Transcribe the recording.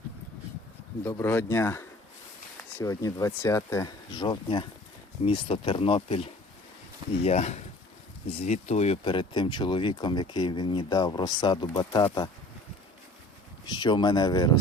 Доброго дня. Сьогодні 20 жовтня, місто Тернопіль. І я звітую перед тим чоловіком, який мені дав розсаду батата, що в мене виросло.